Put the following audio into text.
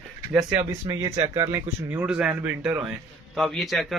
जैसे अब इसमें ये चेक कर लें, कुछ न्यू डिजाइन भी इंटर हुए हैं, तो आप ये चेक कर।